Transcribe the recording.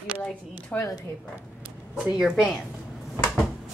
You like to eat toilet paper, so you're banned.